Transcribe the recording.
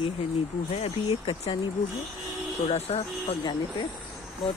ये है नींबू है, अभी ये कच्चा नींबू है, थोड़ा सा पक जाने पे बहुत।